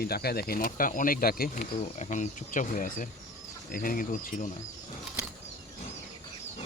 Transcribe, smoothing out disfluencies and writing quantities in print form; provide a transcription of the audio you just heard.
ডাকায় দেখে নটটা অনেক ডাকে, কিন্তু এখন চুপচাপ হয়ে আছে, এখানে কিন্তু ছিল না।